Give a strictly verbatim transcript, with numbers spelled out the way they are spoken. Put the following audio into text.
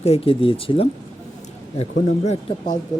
এঁকে দিয়েছিলাম। এখন আমরা একটা পালতোলা।